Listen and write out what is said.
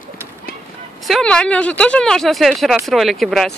Все, маме уже тоже можно в следующий раз ролики брать.